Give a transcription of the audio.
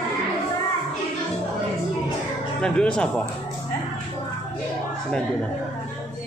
Nanduk sapa? Nanduk.